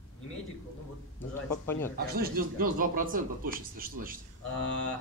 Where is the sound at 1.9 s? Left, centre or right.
Right.